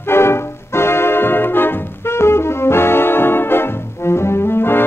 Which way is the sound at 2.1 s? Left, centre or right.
Left.